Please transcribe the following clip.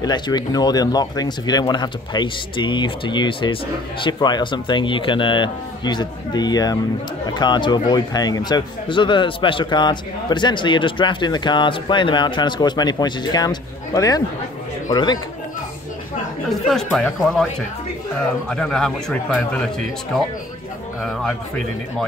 It lets you ignore the unlock things, so if you don't want to have to pay Steve to use his shipwright or something, you can use a card to avoid paying him. So there's other special cards, but essentially you're just drafting the cards, playing them out, trying to score as many points as you can by the end. What do we think? As the first play, I quite liked it. I don't know how much replayability it's got. I have the feeling it might